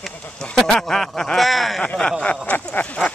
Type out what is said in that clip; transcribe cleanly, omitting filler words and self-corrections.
Bang!